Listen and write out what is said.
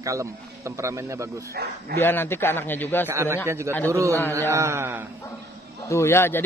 Kalem, temperamennya bagus. Biar nanti ke anaknya juga Ke anaknya juga turun. ada Turunan, ya. Tuh ya, jadi.